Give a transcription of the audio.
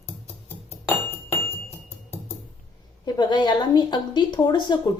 हे बघा, याला मी अगदी थोडंसं कूट.